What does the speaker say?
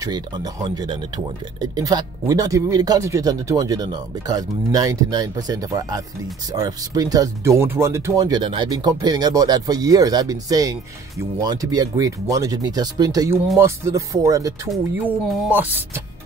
On the 100 and the 200. In fact, we're not even really concentrate on the 200 now because 99% of our athletes or sprinters don't run the 200, and I've been complaining about that for years. I've been saying you want to be a great 100-meter sprinter, you must do the 4 and the 2. You must.